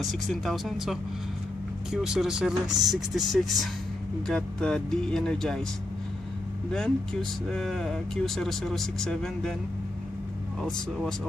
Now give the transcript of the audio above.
16,000. So Q0066 got de-energized. Then Q0067 then also was.